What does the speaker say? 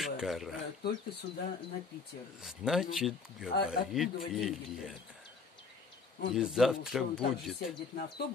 Йошкара. Только сюда, на Питер. Значит, говорит Елена, и завтра будет.